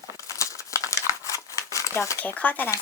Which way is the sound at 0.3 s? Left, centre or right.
Left.